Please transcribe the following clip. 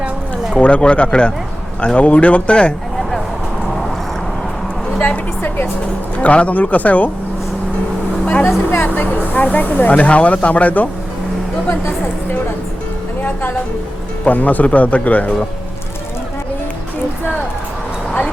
कोवळ्या कोवळ्या काकड्या. आणि बाबू व्हिडिओ बघता काय? डायबिटीससाठी असतो. काळा तांदूळ कसा आहे हो? 50 रुपये अर्धा किलो. अर्धा किलो. आणि हा वाला तांबडा आहे तो? तो पण तसाच तेवढाच. आणि हा काला गुळ. 50 रुपये अर्धा किलो आहे बघा. चिंच.